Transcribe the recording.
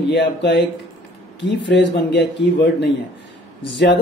ये आपका एक की फ्रेज बन गया, की वर्ड नहीं है। ज्यादा।